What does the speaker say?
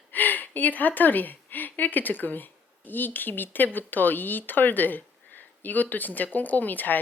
이게 다 털이 이렇게 조금이. 이 귀 밑에부터 이 털들 이것도 진짜 꼼꼼히 잘.